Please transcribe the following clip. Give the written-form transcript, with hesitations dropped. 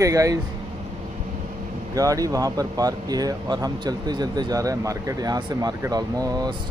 Guys, गाड़ी वहाँ पर पार्क की है और हम चलते चलते जा रहे हैं मार्केट। यहाँ से मार्केट ऑलमोस्ट